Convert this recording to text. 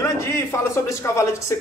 Jurandir, fala sobre esse cavalete que você